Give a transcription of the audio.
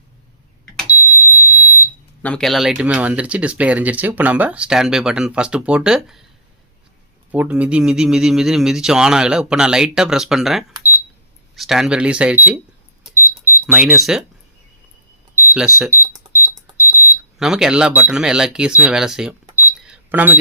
நமக்கு எல்லா லைட்டுமே வந்துருச்சு, டிஸ்பிளே எரிஞ்சிருச்சு. இப்போ நம்ம stand by button first போட்டு போட்டு மிதி மிதி மிதி மிதின்னு மிதிச்சு ஆன் ஆகலை. இப்போ நான் லைட்டாக ப்ரெஸ் பண்ணுறேன், stand by release ஆயிடுச்சு. மைனஸு ப்ளஸ்ஸு, நமக்கு எல்லா பட்டனுமே எல்லா கீஸுமே வேலை செய்யும். இப்போ நமக்கு.